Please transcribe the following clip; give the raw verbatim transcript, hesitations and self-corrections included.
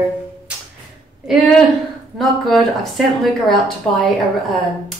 Yeah, not good. I've sent Luca out to buy a, a